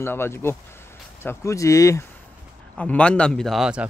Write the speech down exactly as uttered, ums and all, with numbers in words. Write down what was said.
나가지고 자, 굳이 안 만납니다. 자.